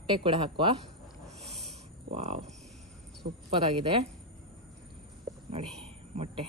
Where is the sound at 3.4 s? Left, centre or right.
Right.